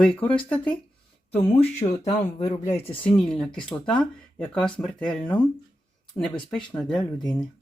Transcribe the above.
Використати, тому що там виробляється синільна кислота, яка смертельно небезпечна для людини.